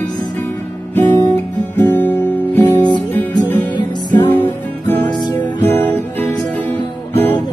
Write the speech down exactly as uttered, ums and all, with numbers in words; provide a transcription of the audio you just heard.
Sweet tea and summer, cross your heart, won't tell no other.